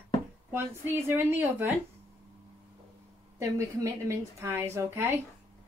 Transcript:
Once these are in the oven, then we can make the mince pies, okay?